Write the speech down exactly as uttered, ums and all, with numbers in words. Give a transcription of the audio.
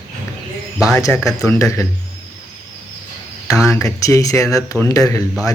பாஜக தொண்டர்கள், தான் கட்சியை சேர்ந்த தொண்டர்கள். பா.